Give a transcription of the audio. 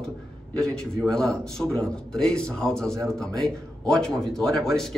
E a gente viu ela sobrando. 3 rounds a 0 também, ótima vitória. Agora esquece.